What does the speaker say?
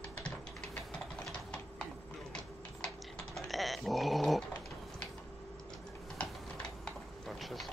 Oh. Watch.